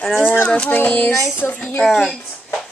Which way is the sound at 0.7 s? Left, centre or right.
Left.